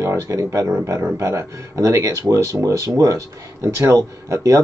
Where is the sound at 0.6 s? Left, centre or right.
Right.